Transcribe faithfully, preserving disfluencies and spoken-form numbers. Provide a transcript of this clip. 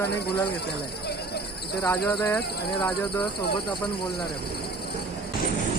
आणि गुलाल घेतलेला आहे. इथे राजादा आहेत आणि राजादा सोबत आपण बोलणार आहे.